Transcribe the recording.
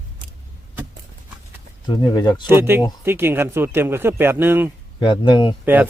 ตัวนี้ก็อยากส้นหมู่ ที่จริงคันสูตรเต็มก็คือ81 81 8